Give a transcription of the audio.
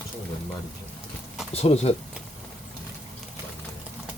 총 몇 마리죠? 33. 맞네.